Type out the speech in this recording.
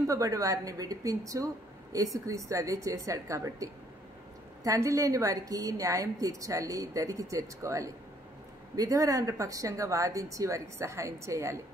బంధింపబడి వారిని విడిపించు. యేసుక్రీస్తు అదే చేశాడు కాబట్టి. తండ్రి లేని వారికి న్యాయం తీర్చాలి, దరికి చేర్చుకోవాలి. విధవరాండ్ర పక్షంగా వాదించి వారికి సహాయం చేయాలి.